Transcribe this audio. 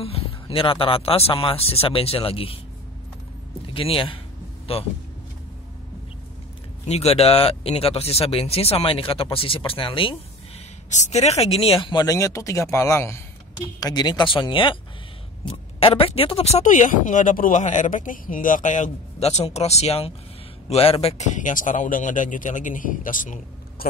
Ini rata-rata sama sisa bensin lagi. Gini ya. Tuh. Ini juga ada indikator sisa bensin sama indikator posisi persneling. Setirnya kayak gini ya, modenya tuh 3 palang. Kayak gini klaksonnya. Airbag dia tetap satu ya, nggak ada perubahan airbag nih, nggak kayak Datsun Cross yang 2 airbag yang sekarang udah nggak ada lanjutnya lagi nih Datsun Cross.